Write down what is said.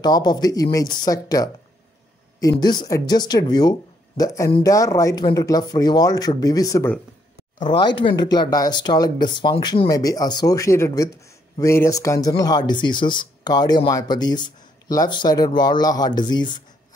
Top of the image sector. In this adjusted view, the entire right ventricular free wall should be visible. Right ventricular diastolic dysfunction may be associated with various congenital heart diseases, cardiomyopathies, left-sided valvular heart disease,